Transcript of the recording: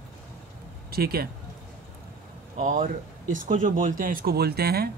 ठीक है। और इसको जो बोलते हैं, इसको बोलते हैं।